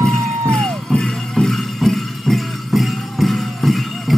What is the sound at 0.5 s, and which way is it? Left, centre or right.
Music, centre.